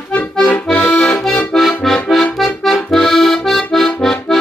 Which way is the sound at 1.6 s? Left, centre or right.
Centre.